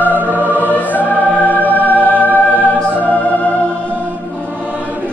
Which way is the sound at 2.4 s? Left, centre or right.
Left.